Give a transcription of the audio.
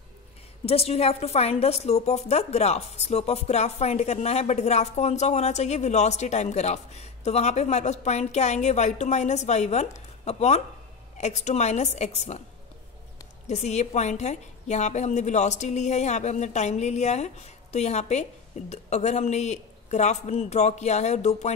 Just you have to find the slope of the graph. Slope of graph find करना है, but graph कौन सा होना चाहिए? Velocity time graph. तो वहां पे हमारे पास पॉइंट क्या आएंगे? Y2 minus y1 upon x2 minus x1। जैसे ये पॉइंट है, यहाँ पे हमने वेलोसिटी ली है, यहाँ पे हमने टाइम ले लिया है। तो यहाँ पे अगर हमने ये ग्राफ ड्रॉ किया है और दो पॉइंट।